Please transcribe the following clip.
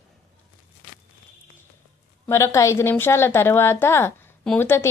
మరొక 5 నిమిషాల తర్వాత మూత.